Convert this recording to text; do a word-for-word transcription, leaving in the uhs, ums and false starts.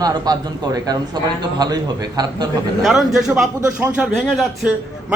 আরো পাঁচজন করে, কারণ সবারই তো ভালোই হবে, খারাপ তো আর হবে না। কারণ যেসব আপুদের সংসার ভেঙে যাচ্ছে।